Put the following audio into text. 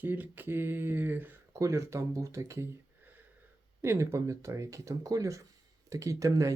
Тільки колір там був такий. Я не пам'ятаю, який там колір. Такий темненький.